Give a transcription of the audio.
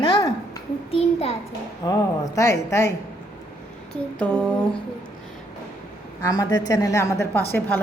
না? তিনটা আছে। ও তাই তাই। তো আমাদের চ্যানেলে আমাদের পাশে ভালো।